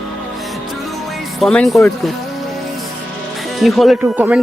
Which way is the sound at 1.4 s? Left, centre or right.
Centre.